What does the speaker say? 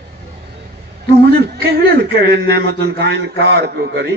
تون منهنجن ڪهڙين ڪهڙين نعمتن کان انڪار پيو ڪرين؟